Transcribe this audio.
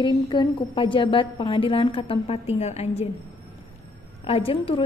Dikirimkeun ku pajabat pangadilan ka tempat tinggal anjeun. Lajeng.